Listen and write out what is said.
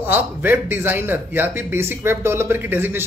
आप web designer या फिर basic web developer की डेजिग्नेशन।